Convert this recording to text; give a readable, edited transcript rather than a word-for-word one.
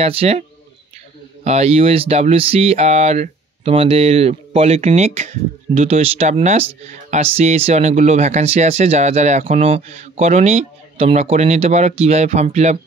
আছে ইউএসডাব্লিউসি আর তোমাদের পলিক্লিনিক দুটো স্টাফ নার্স আর সিএইচে অনেকগুলো ভ্যাকান্সি আছে। যারা যারা এখনও করনি তোমরা করে নিতে পারো। কীভাবে form fill up